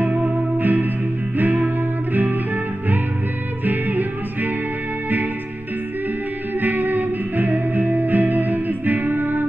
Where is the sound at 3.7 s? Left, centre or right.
Right.